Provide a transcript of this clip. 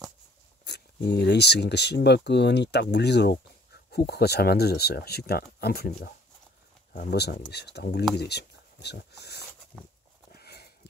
이 레이스, 그러니까 신발끈이 딱 물리도록 후크가 잘 만들어졌어요. 쉽게 안 풀립니다. 안 벗어나게 되어 있어요. 딱 물리게 되어 있습니다. 그래서.